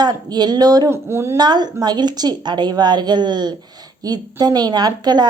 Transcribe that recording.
எல்லோரும் உன்னால் மகிழ்ச்சி அடைவார்கள். இத்தனை நாட்களாக.